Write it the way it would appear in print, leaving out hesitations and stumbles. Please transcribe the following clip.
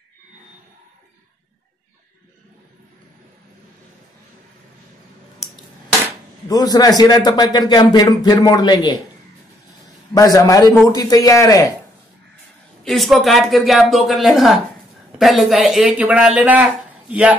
दूसरा सिरा टपक करके हम फिर मोड़ लेंगे। बस हमारी मूर्ति तैयार है। इसको काट करके आप दो कर लेना, पहले चाहे एक ही बना लेना या।